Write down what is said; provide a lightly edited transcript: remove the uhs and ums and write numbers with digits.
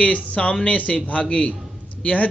के सामने से भागे। यह।